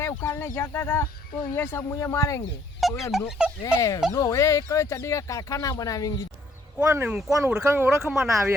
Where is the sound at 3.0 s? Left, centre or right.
Centre.